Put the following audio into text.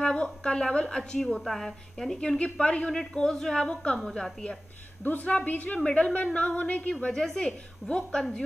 है वो का लेवल अचीव होता है, यानी कि उनकी per unit cost जो है वो कम हो जाती है। दूसरा, बीच में मिडल मैन ना होने की वजह से वो।